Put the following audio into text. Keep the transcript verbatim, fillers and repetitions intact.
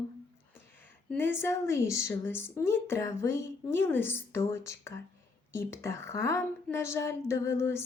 Не залишилось ні трави, ні листочка, і птахам, на жаль, довелось.